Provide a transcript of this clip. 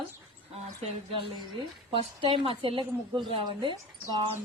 చెరుగళ్ళు ఇవి. First time మా చెల్లెకి ముగ్గులు రావండి, బాగుంది.